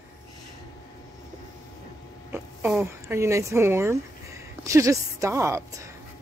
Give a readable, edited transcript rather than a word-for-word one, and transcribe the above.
Oh, are you nice and warm? She just stopped.